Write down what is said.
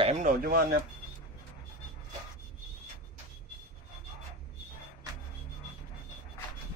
Kẽm rồi chú anh nha.